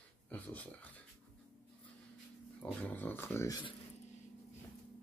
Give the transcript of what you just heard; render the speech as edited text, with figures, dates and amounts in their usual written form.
Echt wel slecht. Overal ook geweest.